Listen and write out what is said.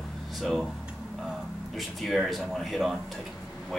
So there's a few areas I want to hit on, taking away.